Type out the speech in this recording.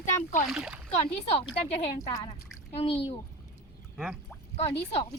ตั้มก่อนที่ศอกพี่ตั้มจะแทงตาน่ะ ยังมีอยู่ ฮะ ก่อนที่ศอกพี่